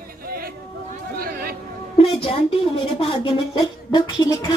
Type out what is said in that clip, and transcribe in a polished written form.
मैं जानती हूँ मेरे भाग्य में सिर्फ दुख ही लिखा।